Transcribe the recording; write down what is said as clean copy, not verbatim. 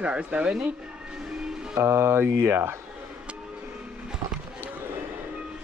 Ours though, isn't he? Yeah.